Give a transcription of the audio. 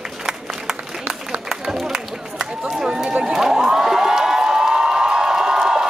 Это никаких.